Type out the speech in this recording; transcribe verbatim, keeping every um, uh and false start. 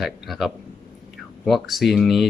แทคนะครับ วัคซีนนี้